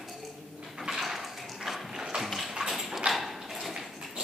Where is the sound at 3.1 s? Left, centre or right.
Centre.